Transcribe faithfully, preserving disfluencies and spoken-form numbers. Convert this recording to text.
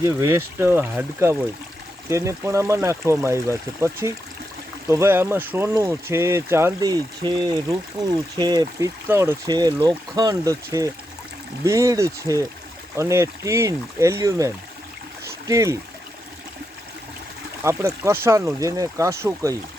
જે વેસ્ટ હાડકા હોય તેને પણ આમાં નાખવામાં આવ્યા છે. પછી તો ભાઈ આમાં સોનું છે, ચાંદી છે, રૂપું છે, પિત્તળ છે, લોખંડ છે, બીડ છે અને ટીન, એલ્યુમિનિયમ, સ્ટીલ, આપણે કસાનું જેને કાસું કહીએ.